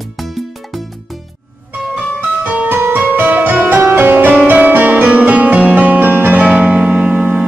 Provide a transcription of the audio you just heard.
(no speech)